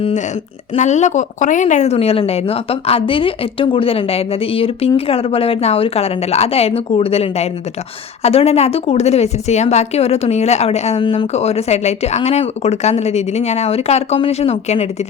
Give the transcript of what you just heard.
നല്ല കുറേ ഉണ്ടായിരുന്ന തുണികളുണ്ടായിരുന്നു. അപ്പം അതിൽ ഏറ്റവും കൂടുതലുണ്ടായിരുന്നത് ഈ ഒരു പിങ്ക് കളർ പോലെ വരുന്ന ആ ഒരു കളർ ഉണ്ടല്ലോ, അതായിരുന്നു കൂടുതലുണ്ടായിരുന്നത് കേട്ടോ. അതുകൊണ്ട് തന്നെ അത് കൂടുതൽ വെച്ചിട്ട് ചെയ്യാം. ബാക്കി ഓരോ തുണികൾ അവിടെ നമുക്ക് ഓരോ സൈഡിലായിട്ട് അങ്ങനെ കൊടുക്കാമെന്നുള്ള രീതിയിൽ ഞാൻ ആ ഒരു കളർ കോമ്പിനേഷൻ നോക്കിയാണ് എടുത്തിട്ടുള്ളത്.